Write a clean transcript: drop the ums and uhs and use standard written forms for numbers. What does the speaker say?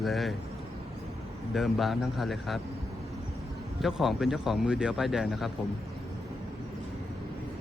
เลย เดิมบางทั้งคันเลยครับ เจ้าของเป็นเจ้าของมือเดียวป้ายแดงนะครับผม